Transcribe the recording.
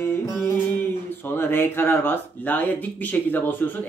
Mi. Sonra re karar bas. La'ya dik bir şekilde basıyorsun.